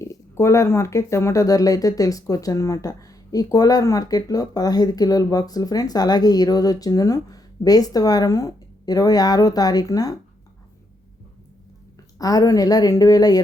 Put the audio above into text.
Kolar market టమాటా ధరలు అయితే తెలుసుకోవచ్చు అనమాట. ఈ కోలార్ మార్కెట్లో 15 కిలోల బాక్సులు ఫ్రెండ్స్. అలాగే ఈరోజు వచ్చిందను బేస్తవారము 26వ తారీఖున 6వ నెల 2020.